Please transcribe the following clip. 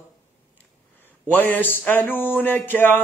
ويسألونك.